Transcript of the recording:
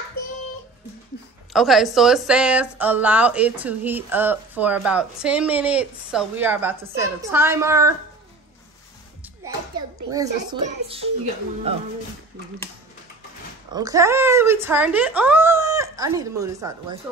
Okay, so it says allow it to heat up for about 10 minutes. So we are about to set a timer. Where's the switch? You got one. Oh. Okay, we turned it on. I need to move this out the way.